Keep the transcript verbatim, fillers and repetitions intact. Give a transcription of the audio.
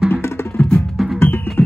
(no speech)